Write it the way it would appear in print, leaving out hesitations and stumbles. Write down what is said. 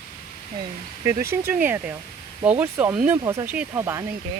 네, 그래도 신중해야 돼요. 먹을 수 없는 버섯이 더 많은 게.